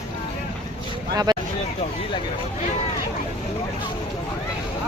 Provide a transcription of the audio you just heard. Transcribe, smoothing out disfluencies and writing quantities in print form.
આ.